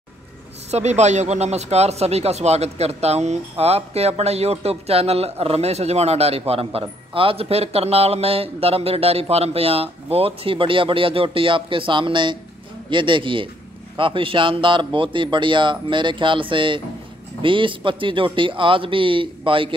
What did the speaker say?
सभी भाइयों को नमस्कार, सभी का स्वागत करता हूं आपके अपने YouTube channel Ramesh Jwana dairy farm पर। आज फिर करनाल में धर्मवीर डेयरी फार्म पे यहाँ बहुत ही बढ़िया बढ़िया जोटी आपके सामने, ये देखिए काफ़ी शानदार, बहुत ही बढ़िया। मेरे ख्याल से 20-25 जोटी आज भी भाई के।